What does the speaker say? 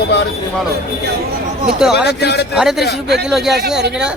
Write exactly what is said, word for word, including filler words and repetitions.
મિત્રો, આડત્રીસ આડત્રીસ રૂપિયા કિલો ગયા છે રીંગણા.